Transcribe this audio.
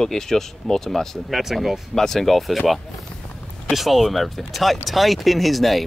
It's just Morten Madsen. Madsen Golf. Madsen Golf as well. Just follow him everything. Type in his name.